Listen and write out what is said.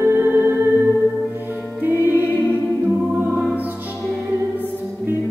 Den Durst stillst.